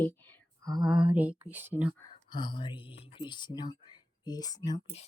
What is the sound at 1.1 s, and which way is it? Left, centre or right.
Speech, centre.